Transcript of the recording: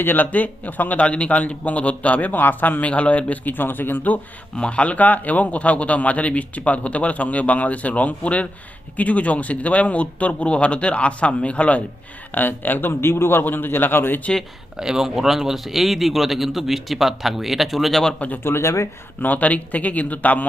জেলাতে সঙ্গে দার্জিলিং, কালিম্পং ধরতে হবে এবং আসাম, মেঘালয়ের বেশ কিছু অংশে কিন্তু হালকা এবং কোথাও কোথাও মাঝারি বৃষ্টিপাত হতে পারে। সঙ্গে বাংলাদেশের রংপুরের কিছু কিছু অংশে দিতে পারে এবং উত্তর পূর্ব ভারতের আসাম, মেঘালয়ের একদম ডিব্রুগড় পর্যন্ত যে এলাকা রয়েছে এবং অরুণাচল প্রদেশ, এই দিকগুলোতে কিন্তু বৃষ্টিপাত থাকবে। এটা চলে যাবে 9 তারিখ থেকে কিন্তু তাপমাত্রা।